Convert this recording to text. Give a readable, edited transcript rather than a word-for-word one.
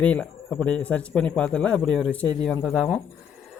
தெரியல. அப்படி சர்ச் பண்ணி பார்த்ததில் அப்படி ஒரு செய்தி வந்ததாகவும்.